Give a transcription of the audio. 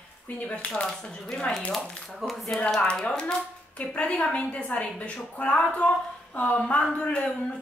Quindi perciò l'assaggio prima io, della Lion, che praticamente sarebbe cioccolato, mandorle e un